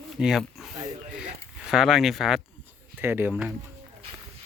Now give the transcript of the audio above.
นี่ครับ ฝาล่างนี่ฝาแท้เดิมนะครับ